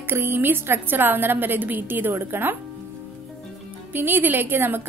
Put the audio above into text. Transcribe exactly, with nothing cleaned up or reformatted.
Creamy structure ആവുന്നിടം വരെ ഇത് beat ചെയ്ത് കൊടുക്കണം. പിന്നെ ഇതിലേക്ക് നമുക്ക്